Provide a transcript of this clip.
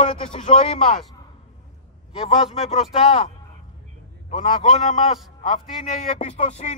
Στη ζωή μας και βάζουμε μπροστά τον αγώνα μας. Αυτή είναι η εμπιστοσύνη.